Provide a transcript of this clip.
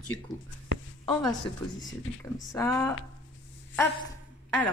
Du coup, on va se positionner comme ça. Hop. Alors,